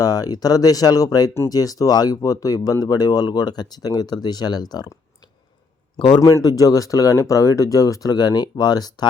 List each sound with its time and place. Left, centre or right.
0.0 s speech: left
6.0 s a man's voice: left
6.2 s speech: left